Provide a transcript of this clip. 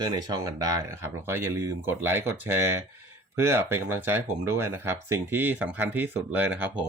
รื่องในช่องกันได้นะครับ แล้วก็อย่าลืมกดไลค์กดแชร์ เพื่อเป็นกำลังใจให้ผมด้วยนะครับ สิ่งที่สำคัญที่สุดเลยนะครับผม